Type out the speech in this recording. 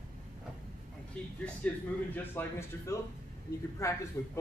And keep your skips moving just like Mr. Phillip, and you can practice with